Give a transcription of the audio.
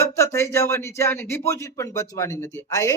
જપ્ત થઈ જવાની છે, આની ડિપોઝિટ પણ બચવાની નથી. આ.